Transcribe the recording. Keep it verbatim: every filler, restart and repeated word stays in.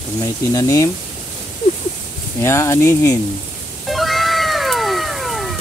Pag may tinanim, may aanihin.